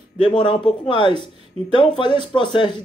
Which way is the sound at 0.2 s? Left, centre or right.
Left.